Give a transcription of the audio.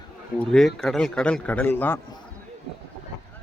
ஒரே கடல் கடல் கடல் தான்.